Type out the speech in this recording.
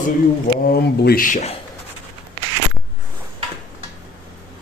Вам ближче.